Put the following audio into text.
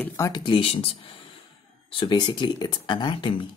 Articulations. So basically it's anatomy.